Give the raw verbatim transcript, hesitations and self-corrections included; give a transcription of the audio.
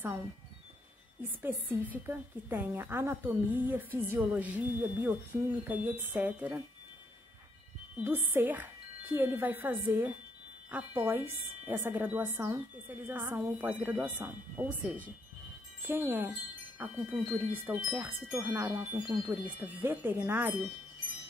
Específica, que tenha anatomia, fisiologia, bioquímica e etcétera, do ser que ele vai fazer após essa graduação, especialização ou pós-graduação. Ou seja, quem é acupunturista ou quer se tornar um acupunturista veterinário,